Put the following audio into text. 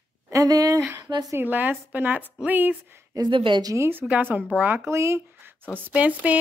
And then, let's see, last but not least is the veggies. We got some broccoli, some spinach.